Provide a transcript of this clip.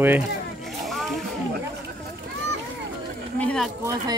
Me da cosa.